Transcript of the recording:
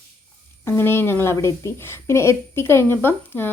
അങ്ങനെ ഞങ്ങൾ അവിടെ എത്തി. പിന്നെ എത്തിക്കഴിഞ്ഞപ്പം